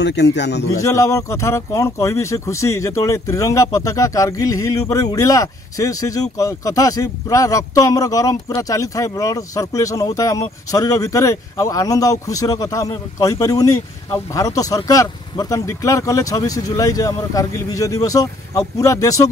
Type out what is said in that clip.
କେମିତି ଆନନ୍ଦ? ବିଜୟ ଲାଭ କଥାର କ'ଣ କହିବି, ସେ ଖୁସି ଯେତେବେଳେ ତ୍ରିରଙ୍ଗା ପତାକା କାର୍ଗିଲ ହିଲ୍ ଉପରେ ଉଡ଼ିଲା, ସେ ଯେଉଁ କଥା, ସେ ପୁରା ରକ୍ତ ଆମର ଗରମ ପୁରା ଚାଲିଥାଏ, ବ୍ଲଡ ସର୍କୁଲେସନ ହେଉଥାଏ ଆମ ଶରୀର ଭିତରେ। ଆଉ ଆନନ୍ଦ ଆଉ ଖୁସିର କଥା ଆମେ କହିପାରିବୁନି। ଆଉ ଭାରତ ସରକାର ବର୍ତ୍ତମାନ ଡିକ୍ଲାର କଲେ 26 ଜୁଲାଇ ଯେ ଆମର କାର୍ଗିଲ ବିଜୟ ଦିବସ, ଆଉ ପୁରା ଦେଶକୁ।